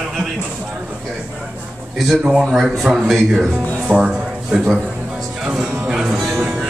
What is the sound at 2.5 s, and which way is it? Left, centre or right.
A man's voice, centre.